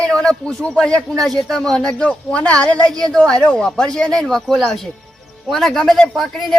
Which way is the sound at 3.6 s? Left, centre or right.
Left.